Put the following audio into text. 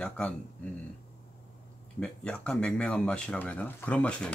약간 맹맹한 맛이라고 해야 되나? 그런 맛이에요.